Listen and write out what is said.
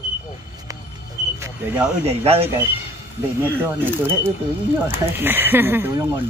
Ces yog wb ntes zawb ces ntes niag tuag, niag tuag thiab wb tus ib nyuag, niag tus zoo nkaus.